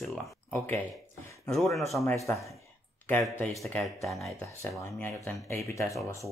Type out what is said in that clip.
Okei. No suurin osa meistä käyttäjistä käyttää näitä selaimia, joten ei pitäisi olla.